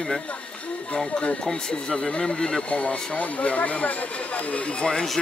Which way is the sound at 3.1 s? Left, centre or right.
Left.